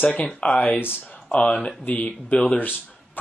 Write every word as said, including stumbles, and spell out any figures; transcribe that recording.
Second eyes on the builder's.